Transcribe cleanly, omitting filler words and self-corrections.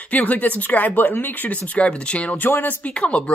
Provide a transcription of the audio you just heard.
If you haven't clicked that subscribe button, make sure to subscribe to the channel. Join us, become a bro.